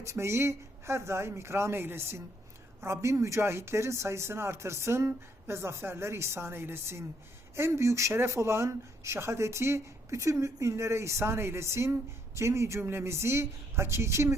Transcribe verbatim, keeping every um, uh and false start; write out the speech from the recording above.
Etmeyi her daim ikram eylesin. Rabbim mücahitlerin sayısını artırsın ve zaferler ihsan eylesin. En büyük şeref olan şehadeti bütün müminlere ihsan eylesin. Cemi cümlemizi hakiki